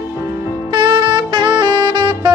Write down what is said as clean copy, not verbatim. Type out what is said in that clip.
(no speech)